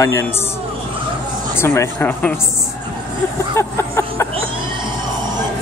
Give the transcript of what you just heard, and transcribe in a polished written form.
Onions, tomatoes.